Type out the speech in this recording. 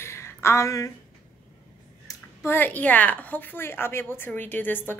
But yeah, hopefully I'll be able to redo this look.